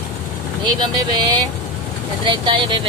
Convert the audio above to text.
Baby, ang bebe. Drive tayo, bebe.